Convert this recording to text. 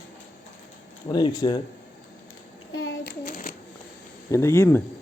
O ne Yüksel? Ben de yiyeyim mi?